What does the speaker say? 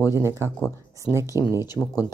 Ovdje nekako s nekim nećemo.